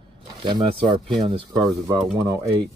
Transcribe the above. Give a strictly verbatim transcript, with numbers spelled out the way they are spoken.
The M S R P on this car was about one oh eight.